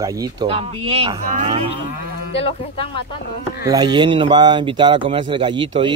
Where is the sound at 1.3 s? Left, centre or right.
Right.